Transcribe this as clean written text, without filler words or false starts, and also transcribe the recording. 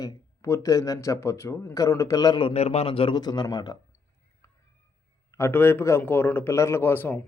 పూర్తి అయిందని చెప్పొచ్చు. ఇంకా 2 పిల్లర్లు నిర్మాణం జరుగుతుందన్నమాట. అటువైపుగా ఇంకో 2 పిల్లర్ల కోసం.